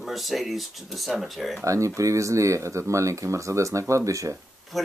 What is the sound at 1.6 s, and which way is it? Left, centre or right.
Speech, right.